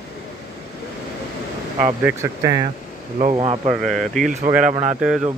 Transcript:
आप देख सकते हैं लोग वहाँ पर रील्स वगैरह बनाते हुए जो।